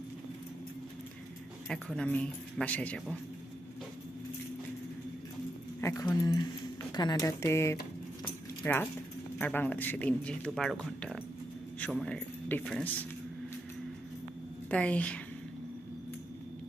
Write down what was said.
এখন আমি বাসায় যাব। এখন কানাডাতে রাত আর বাংলাদেশে দিন, যেহেতু 12 ঘন্টা সময়ের ডিফারেন্স, তাই।